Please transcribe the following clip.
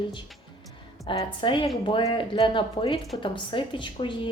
Це якби для напитку, там ситечко є.